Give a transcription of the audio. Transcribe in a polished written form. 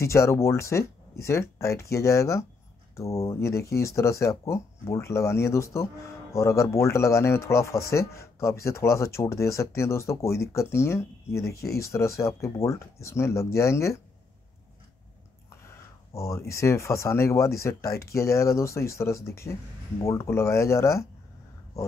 इसी चारों बोल्ट से इसे टाइट किया जाएगा। तो ये देखिए इस तरह से आपको बोल्ट लगानी है दोस्तों। और अगर बोल्ट लगाने में थोड़ा फंसे तो आप इसे थोड़ा सा चोट दे सकते हैं दोस्तों, कोई दिक्कत नहीं है। ये देखिए इस तरह से आपके बोल्ट इसमें लग जाएंगे और इसे फंसाने के बाद इसे टाइट किया जाएगा दोस्तों। इस तरह से देखिए बोल्ट को लगाया जा रहा है। और